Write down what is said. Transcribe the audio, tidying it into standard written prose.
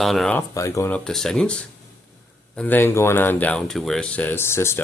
On or off by going up to settings and then going on down to where it says system.